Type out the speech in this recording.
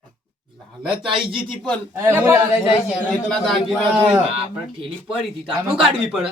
લાલચ આઈ જીતી પણ. અરે હું લાલચ આઈ છે. એટલા દાગીના જોઈ. આપણે ઠેલી પડી હતી તો આપણું કાઢવી પડે.